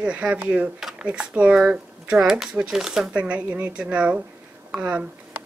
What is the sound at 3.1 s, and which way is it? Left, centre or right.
Speech, centre.